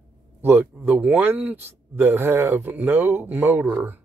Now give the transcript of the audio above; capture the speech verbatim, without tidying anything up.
Look, the ones that have no motor.